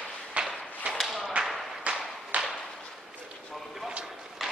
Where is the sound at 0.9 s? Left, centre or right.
Centre.